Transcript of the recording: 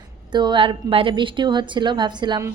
তো আর বাইরে বৃষ্টিও হচ্ছিল, ভাবছিলাম।